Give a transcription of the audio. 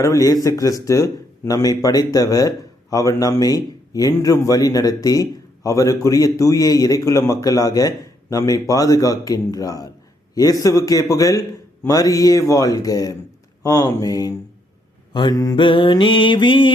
கடவுள் இயேசு கிறிஸ்து நம்மை படைத்தவர். அவர் நம்மை என்றும் வழி நடத்தி அவருக்குரிய தூய இறைக்குல மக்களாக நம்மை பாதுகாக்கின்றார். இயேசுவுக்கே புகழ். மரியே வாழ்க. ஆமேன். அன்பனே.